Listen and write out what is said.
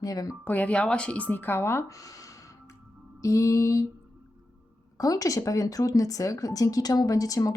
Nie wiem, pojawiała się i znikała. I kończy się pewien trudny cykl, dzięki czemu będziecie mogli